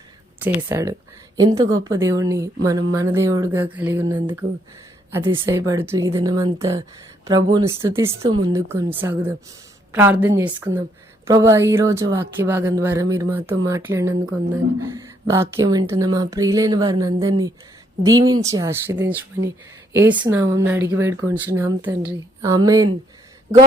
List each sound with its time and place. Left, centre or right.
0.3 s speech: centre